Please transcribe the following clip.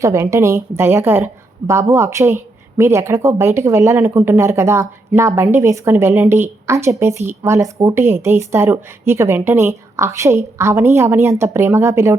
ఇక వెంటనే దయాకర్, బాబు అక్షయ్, మీరు ఎక్కడికో బయటకు వెళ్ళాలనుకుంటున్నారు కదా, నా బండి వేసుకొని వెళ్ళండి అని చెప్పేసి వాళ్ళ స్కూటీ అయితే ఇస్తారు. ఇక వెంటనే అక్షయ్ అవని అవని అంత ప్రేమగా పిలవడం.